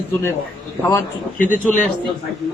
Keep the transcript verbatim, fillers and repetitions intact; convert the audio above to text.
জনের খাবার খেতে চলে আসছি।